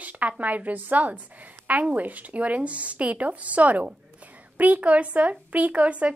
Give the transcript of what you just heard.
At my results, anguished, you're in state of sorrow. Precursor, precursor.